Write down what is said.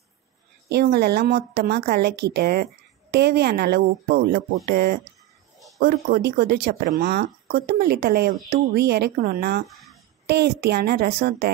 இவங்களெல்லாம் மொத்தமாக கலக்கிட்டு தேவையான அளவு உப்பை உள்ளே போட்டு ஒரு கொதி கொதிச்ச அப்புறமா கொத்தமல்லி தலையை தூவி இறக்கணுன்னா டேஸ்டியான ரசம்.